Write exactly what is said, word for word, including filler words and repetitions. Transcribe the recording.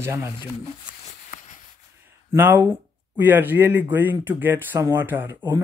জানার জন্য। Now we are really going to get some water.